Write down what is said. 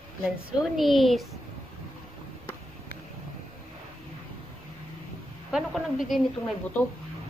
Lansones. Paano ko nagbigay nitong may buto?